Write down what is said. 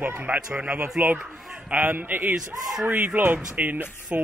Welcome back to another vlog. It is 3 vlogs in 4